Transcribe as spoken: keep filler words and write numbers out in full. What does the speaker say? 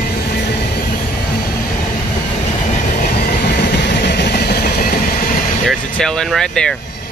There's the tail end right there.